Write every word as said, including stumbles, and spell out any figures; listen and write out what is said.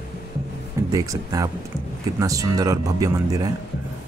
देख सकते हैं आप कितना सुंदर और भव्य मंदिर है।